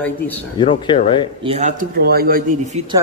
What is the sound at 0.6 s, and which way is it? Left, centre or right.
Speech, centre.